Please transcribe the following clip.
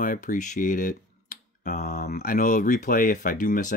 I appreciate it. I know the replay, if I do miss